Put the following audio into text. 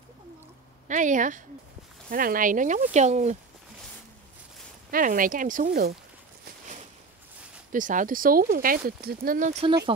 À gì hả? Cái đằng này nó nhóc hết trơn. Cái đằng này chắc em xuống được. Tôi sợ tôi xuống cái nó.